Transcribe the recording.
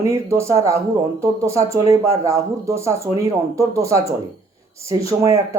শনির দশা রাহুর অন্তর্দশা চলে বা রাহুর দশা শনির অন্তর্দশা চলে, সেই সময় একটা।